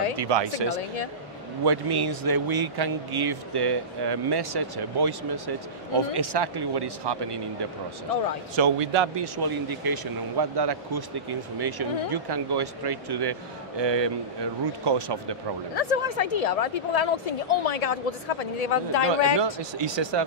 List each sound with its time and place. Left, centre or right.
0.2 s speech: right
8.5 s speech: right
15.7 s a woman's voice: left
19.3 s speech: right